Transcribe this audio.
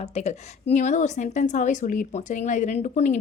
வார்த்தைகள். இங்கே வந்து ஒரு சென்டென்ஸாகவே சொல்லியிருப்போம், சரிங்களா? இது ரெண்டுக்கும் நீங்கள்.